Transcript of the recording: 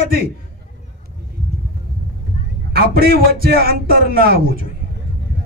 નથી. આપણી વચ્ચે અંતર ના આવવું જોઈએ.